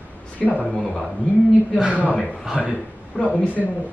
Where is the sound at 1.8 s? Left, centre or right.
Right.